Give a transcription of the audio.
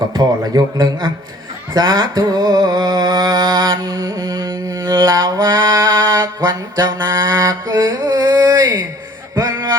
ก็พอละยกหนึ่งอ่ะ สาธุ ลาวาขวัญเจ้านาคเอ้ย เพิ่นว